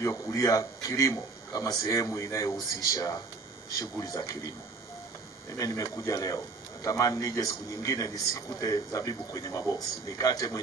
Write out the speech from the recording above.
Kulia kilimo kama sehemu inayohusisha shughuli za kilimo. Mimi nimekuja leo, natamani nije siku nyingine nisikute zabibu kwenye maboksi, nikate.